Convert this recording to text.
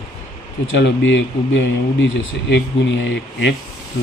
તો ચાલો, બે એકુ બે, અહીંયા ઉડી જશે. એક ગુણ્યા એક એક.